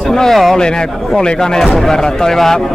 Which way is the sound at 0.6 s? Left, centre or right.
Centre.